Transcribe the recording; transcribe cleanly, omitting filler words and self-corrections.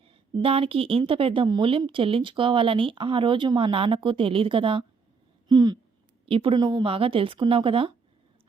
దానికి ఇంత పెద్ద మూల్యం చెల్లించుకోవాలని ఆ రోజు మా నాన్నకు తెలియదు కదా. ఇప్పుడు నువ్వు బాగా తెలుసుకున్నావు కదా.